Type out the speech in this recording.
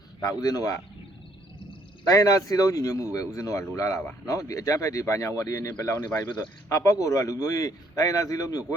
ဒါဦးဇင်းတို့က တိုင်းရင်းသားစည်းလုံးညီညွတ်မှုပဲ ဦးဇင်းတို့ကလိုလားတာပါနော်။ ဒီအကြမ်းဖက်တွေဘာညာဟိုဒီနေပလောင်နေဘာဖြစ်ဆိုဟာပေါက်ကိုတော့လူမျိုးရေးတိုင်းရင်းသားစည်းလုံးမျိုးကွဲ။